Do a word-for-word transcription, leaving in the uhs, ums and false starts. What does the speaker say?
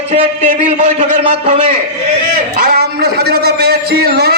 Table বৈঠকের মাধ্যমে, আর আমরা স্বাধীনতা পেয়েছি।